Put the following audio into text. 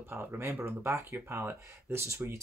Palette. Remember, on the back of your palette, this is where you